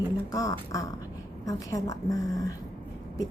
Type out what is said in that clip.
แล้วก็เอาแครอทมา ปิด